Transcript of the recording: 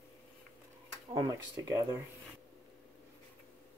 All mixed together.